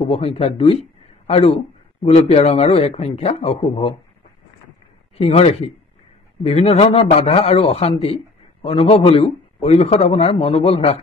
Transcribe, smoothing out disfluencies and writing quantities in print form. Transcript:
শুভ সংখ্যা 2 আৰু গুলপীয়া ৰং আৰু 1 সংখ্যা অশুভ। সিংহ ৰাশি, বিভিন্ন ধৰণৰ বাধা আৰু অশান্তি অনুভৱ হলেও পৰিৱেশত আপোনাৰ মনোবল হ্ৰাস।